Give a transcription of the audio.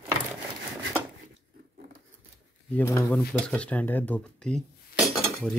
ये अपना one plus का स्टैंड है, दो पत्ती, और ये।